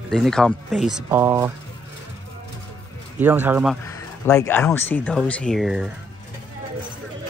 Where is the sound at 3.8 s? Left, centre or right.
Centre.